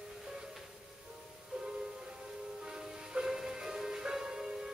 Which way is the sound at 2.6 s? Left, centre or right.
Centre.